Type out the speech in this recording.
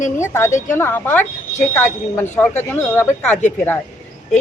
নিয়ে তাদের জন্য আবার সে কাজ, মানে সরকার যেন তাদের আবার কাজে ফেরায়।